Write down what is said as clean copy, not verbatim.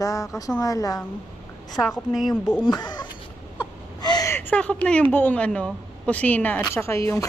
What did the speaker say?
Kaso nga lang, sakop na yung buong ano, kusina at saka yung